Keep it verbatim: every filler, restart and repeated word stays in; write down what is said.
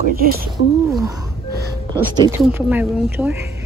Gorgeous. Ooh. So stay tuned for my room tour.